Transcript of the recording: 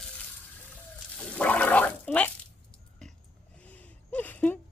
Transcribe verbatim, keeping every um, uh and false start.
Mẹ.